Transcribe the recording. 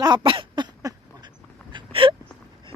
หลับ